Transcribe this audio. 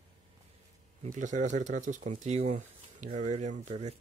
Un placer hacer tratos contigo. A ver, ya me perdí aquí.